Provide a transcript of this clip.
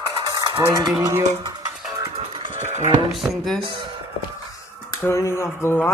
Playing the video, closing this, turning off the light.